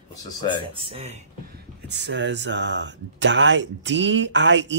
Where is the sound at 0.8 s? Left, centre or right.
Centre.